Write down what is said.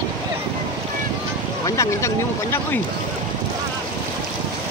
Kencang, kencang, ini kencang, euy.